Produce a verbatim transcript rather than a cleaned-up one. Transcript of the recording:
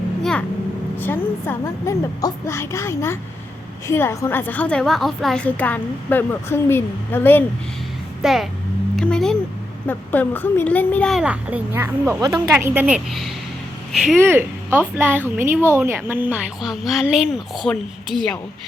เนี่ย ฉันสามารถเล่นแบบออฟไลน์ได้นะ คือหลายคนอาจจะเข้าใจว่าออฟไลน์คือการเปิดโหมดเครื่องบินแล้วเล่น แต่ทำไมเล่นแบบเปิดโหมดเครื่องบินเล่นไม่ได้ล่ะอะไรเงี้ย มันบอกว่าต้องการอินเทอร์เน็ต คือออฟไลน์ของ Mini World เนี่ย มันหมายความว่าเล่นคนเดียว